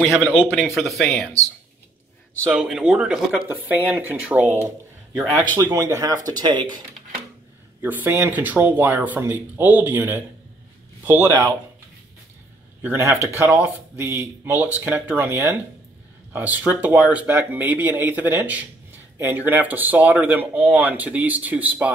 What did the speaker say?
We have an opening for the fans. So in order to hook up the fan control, you're actually going to have to take your fan control wire from the old unit, pull it out. You're going to have to cut off the Molex connector on the end, strip the wires back maybe an eighth of an inch, and you're going to have to solder them on to these two spots.